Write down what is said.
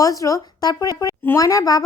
বজ্র তারপরে ময়নার বাবা।